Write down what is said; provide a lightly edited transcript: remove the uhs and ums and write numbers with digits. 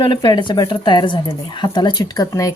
आपल्याला पेढ्याचं बॅटर तयार झालेलं आहे, हाताला चिटकत नाही.